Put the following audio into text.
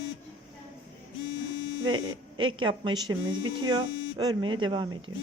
Ve ek yapma işlemimiz bitiyor. Örmeye devam ediyor.